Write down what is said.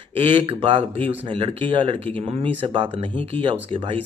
एक बार भी उसने लड़की या लड़की की मम्मी से बात नहीं की या उसके भाई।